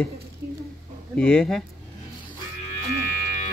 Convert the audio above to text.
ये है।